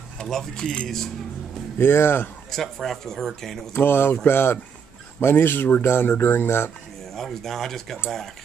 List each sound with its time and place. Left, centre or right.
0.3 s speech: centre
1.8 s speech: left
2.5 s speech: centre
3.7 s speech: left
7.2 s speech: centre